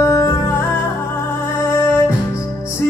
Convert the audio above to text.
Eyes.